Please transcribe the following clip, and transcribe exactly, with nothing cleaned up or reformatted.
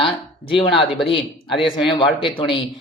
ஜீவனாதிபதி, அதே சமயம் வாழ்க்கை துணை.